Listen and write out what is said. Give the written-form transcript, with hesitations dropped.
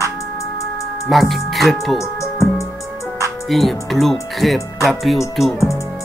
Maak je krippel. In je blue crib, Dabiel doe.